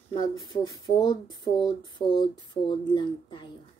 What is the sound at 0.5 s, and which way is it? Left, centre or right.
Speech, centre.